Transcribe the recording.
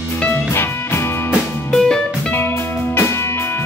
(no speech)